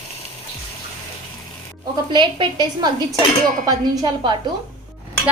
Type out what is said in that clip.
ఒక ప్లేట్ పెట్టేసి మగ్గించండి ఒక 10 నిమిషాల పాటు.